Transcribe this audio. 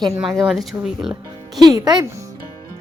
মাঝে মাঝে ছবিগুলো, কি তাই তো?